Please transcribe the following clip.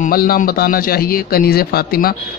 नाम बताना चाहिए, कनीज़ फ़ातिमा।